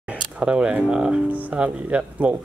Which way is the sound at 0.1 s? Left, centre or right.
Centre.